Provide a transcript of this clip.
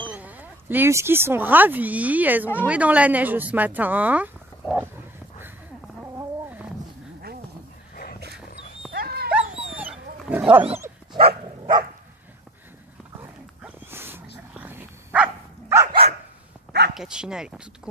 Les huskies sont ravis, elles ont joué dans la neige ce matin. Kachina, elle est toute contente.